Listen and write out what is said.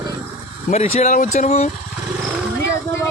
మరి ఇటు సైడ్ ఎలా వచ్చావు నువ్వు?